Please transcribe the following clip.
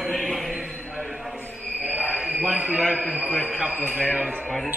It won't be open for a couple of hours, but it